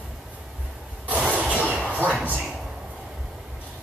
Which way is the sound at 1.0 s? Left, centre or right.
Right.